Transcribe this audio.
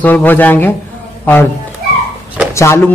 Solve हो जाएंगे और चालू।